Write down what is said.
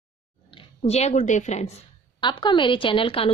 जय गुरुदेव फ्रेंड्स, आपका मेरे चैनल कानू।